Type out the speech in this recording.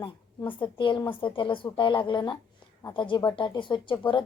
नाही. मस्त तेल मस्त त्याला सुटायला लागलं ना, आता जे बटाटे स्वच्छ परत.